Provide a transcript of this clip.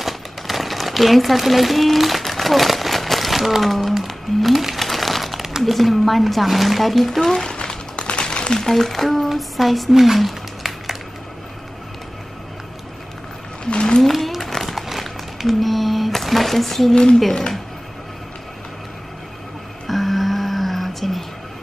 Okay, yang satu lagi. Oh, ni dia jenis memanjang. Yang tadi tu saiz ni. Ini jenis macam silinder. Macam ni.